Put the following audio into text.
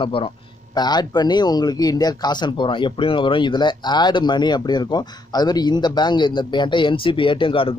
போகிறோம். இப்போ ஆட் பண்ணி உங்களுக்கு இந்தியா காசு அனுப்ப போகிறோம். எப்படின்னு வரும், இதில் ஆட் மணி அப்படி இருக்கும். அது மாதிரி இந்த பேங்க், இந்த என்கிட்ட NCB ATM card.